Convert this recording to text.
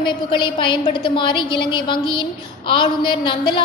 அமைப்புகளை பயன்படுத்துமாறு இலங்கை வங்கியின் ஆளுநர் நந்தலால்.